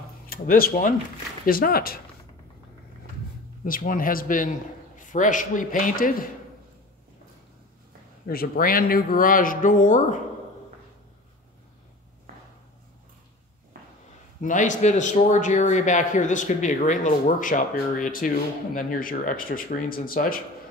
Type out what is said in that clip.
This one is not. This one has been freshly painted. There's a brand new garage door. Nice bit of storage area back here. This could be a great little workshop area too. And then here's your extra screens and such.